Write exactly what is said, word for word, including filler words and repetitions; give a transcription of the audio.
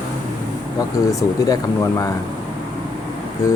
ก็คือสูตรที่ได้คำนวณมา คือ